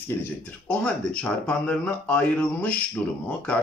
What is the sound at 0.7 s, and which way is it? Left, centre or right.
Speech, centre.